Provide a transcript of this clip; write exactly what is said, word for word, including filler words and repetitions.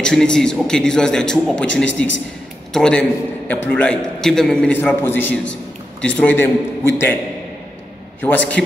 Opportunities. Okay, these ones, they're too opportunistics. Throw them a blue light, give them a ministerial positions, destroy them with that. He was keeping.